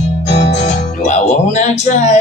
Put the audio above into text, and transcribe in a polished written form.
No, I won't act right.